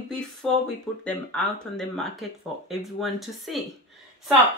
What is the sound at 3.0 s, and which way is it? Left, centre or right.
Speech, centre.